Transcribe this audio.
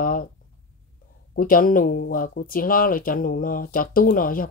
Kuv cov nus uas kuv txiv hlob lawv cov nus no, cov tub no yog.